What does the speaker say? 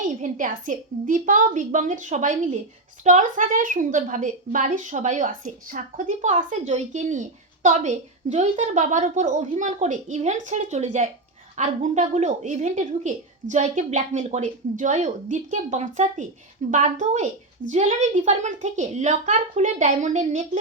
ইভেন্টে আসে। দীপা ও বিগবঙ্গের সবাই মিলে স্টল সাজায় সুন্দরভাবে। বাড়ির সবাইও আসে, সাক্ষ্যদীপও আসে জয়কে নিয়ে। তবে জয়ী তার বাবার উপর অভিমান করে ইভেন্ট ছেড়ে চলে যায়। আর গুন্ডাগুলো ইভেন্টে ঢুকে জয়কে ব্ল্যাকমেল করে। জয়ও দীপকে বাঁচাতে বাধ্য হয়ে জুয়েলারি ডিপার্টমেন্ট থেকে লকার খুলে ডায়মন্ডের নেকলেস।